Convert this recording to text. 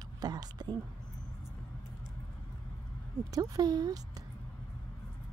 Fast thing. It's so fast.